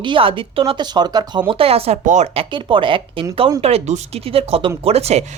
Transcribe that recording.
যোগী আদিত্যনাথের সরকার ক্ষমতায় আসার পর একের পর এক এনকাউন্টারে দুষ্কৃতীদের খতম করেছে।